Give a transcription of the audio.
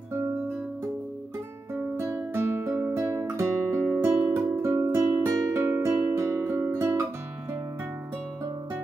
(no speech)